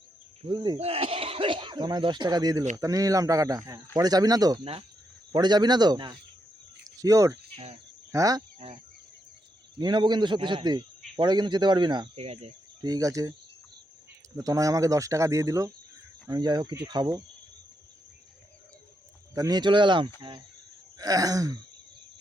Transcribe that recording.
বুঝলি? তনয় 10 টাকা দিয়ে দিল, তা নিয়ে নিলাম টাকাটা। হ্যাঁ। পরে যাবি না তো? না। পরে যাবি না তো? না। শিওর? হ্যাঁ। হ্যাঁ। হ্যাঁ। নিয়ে নেবো কিন্তু সত্যি। হ্যাঁ। সত্যি, পরে কিন্তু যেতে পারবি না। ঠিক আছে। ঠিক আছে। তো তনয় আমাকে 10 টাকা দিয়ে দিল, আমি যাই হোক কিছু খাবো, তা নিয়ে চলে গেলাম। হ্যাঁ।